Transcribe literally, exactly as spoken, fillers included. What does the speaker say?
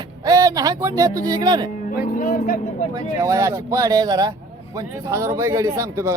ए नाही कोण नाही तुझी इकडे ना. अशी पाड आहे जरा. पंचवीस हजार रुपये गडी सांगतो बघा.